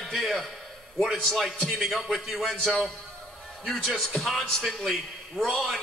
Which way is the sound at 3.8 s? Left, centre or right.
Centre.